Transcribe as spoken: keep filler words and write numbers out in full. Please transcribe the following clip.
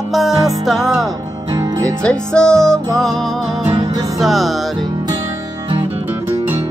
My style, it takes so long deciding.